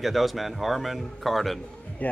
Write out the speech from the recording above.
Get those, man. Harman Kardon.